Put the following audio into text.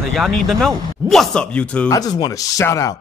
Y'all need to know. What's up, YouTube? I just want to shout out.